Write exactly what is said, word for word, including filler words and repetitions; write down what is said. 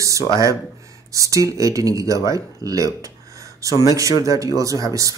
So I have still eighteen gigabyte left. So make sure that you also have a